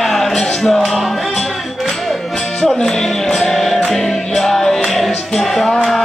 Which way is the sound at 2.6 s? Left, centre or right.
Centre.